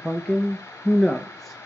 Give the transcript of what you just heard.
Pumpkin? Who knows?